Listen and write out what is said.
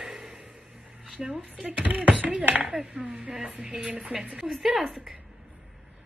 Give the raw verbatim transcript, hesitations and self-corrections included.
شنو؟ قلت لك بشوية عافاك. آه، سمحي لي ما سمعتك. وهزي راسك.